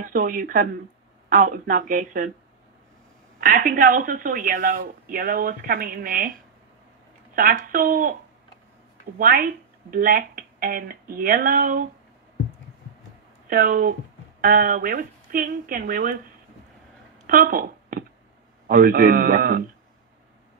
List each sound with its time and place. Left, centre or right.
0.0 s speech: right
3.3 s speech: right
7.3 s speech: right
9.2 s speech: right
13.5 s speech: right
17.3 s a sound: right
18.7 s speech: right